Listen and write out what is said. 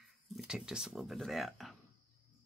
Let me take just a little bit of that.